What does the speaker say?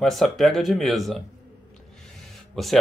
Com essa pega de mesa. Você